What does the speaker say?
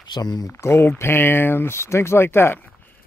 some gold pans, things like that.